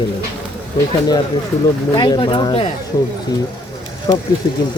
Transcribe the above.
তো এখানে আপনি সুলভ মূল্যে মাছ, সবজি সব কিছু কিনতে।